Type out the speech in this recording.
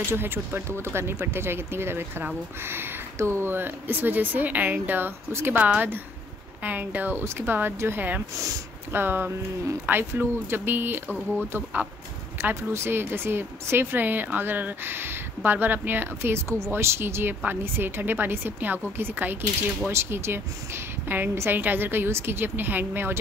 जो है छुटपट तो वो तो करनी पड़ती है, चाहे कितनी भी तबीयत ख़राब हो, तो इस वजह से। एंड उसके बाद जो है आई फ्लू जब भी हो तो आप आई फ्लू से जैसे सेफ़ रहें। अगर बार बार अपने फेस को वॉश कीजिए पानी से, ठंडे पानी से अपनी आंखों की सिकाई कीजिए, वॉश कीजिए एंड सैनिटाइज़र का यूज़ कीजिए अपने हैंड में। और।